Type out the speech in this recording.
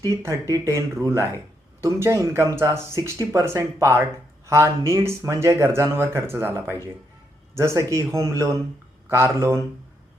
60-30-10 rule आहे. तुमच्या इन्कमचा 60% part हा नीड्स म्हणजे गरजांवर खर्च झाला पाहिजे, जसं की home loan, car loan.